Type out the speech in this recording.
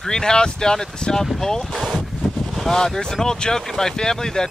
Greenhouse down at the South Pole. There's an old joke in my family that